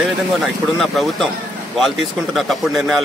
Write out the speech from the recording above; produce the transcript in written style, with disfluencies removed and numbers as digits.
అదేవిధంగా ఇప్పుడున్న ప్రభుత్వం వాళ్ళు తీసుకుంటున్న తప్పుడు నిర్ణయాలు.